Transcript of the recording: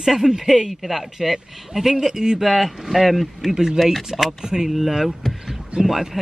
7p for that trip. I think the Uber's rates are pretty low from what I've heard.